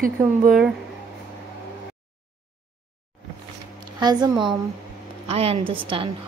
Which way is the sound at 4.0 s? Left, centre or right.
Centre.